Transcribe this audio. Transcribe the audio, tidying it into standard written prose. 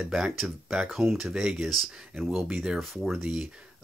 Back home to Vegas, and we'll be there for the